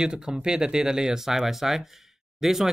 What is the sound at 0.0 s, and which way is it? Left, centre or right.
Speech, centre.